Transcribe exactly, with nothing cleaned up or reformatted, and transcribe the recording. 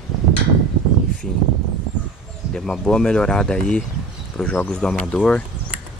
Enfim, deu uma boa melhorada aí para os jogos do amador.